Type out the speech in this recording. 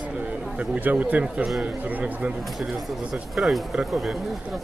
tego udziału tym, którzy z różnych względów musieli zostać w kraju, w Krakowie.